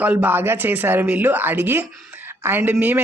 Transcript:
వాళ్ళు బాగా చేశారు వీళ్ళు అడిగి. అండ్ మేము.